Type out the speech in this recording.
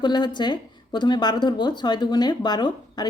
করলে হচ্ছে প্রথমে 12 ধরবো, 6 দুগুণে 12 আর।